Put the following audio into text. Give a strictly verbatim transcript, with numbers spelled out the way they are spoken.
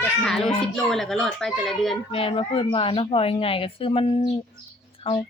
จักห้าโลสิบโลแล้วก็รอดไปแต่ละเดือน แม่นว่าเพิ่นว่าเนาะ เว้าง่ายง่ายก็คือมัน เรา